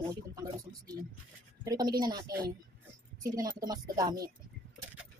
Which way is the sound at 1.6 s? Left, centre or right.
Centre.